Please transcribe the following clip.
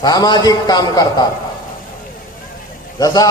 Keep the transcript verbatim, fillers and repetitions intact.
सामाजिक काम करतात. जसा.